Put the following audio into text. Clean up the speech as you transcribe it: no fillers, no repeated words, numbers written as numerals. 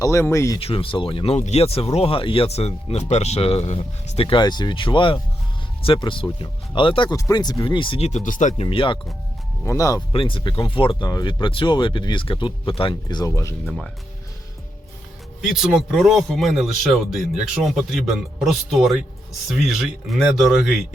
Але ми її чуємо в салоні. Ну, є це в Рога, і я це не вперше стикаюся і відчуваю. Це присутньо. Але так, от, в принципі, в ній сидіти достатньо м'яко. Вона, в принципі, комфортно відпрацьовує підвіска, тут питань і зауважень немає. Підсумок про Рог у мене лише один. Якщо вам потрібен просторий, свіжий, недорогий.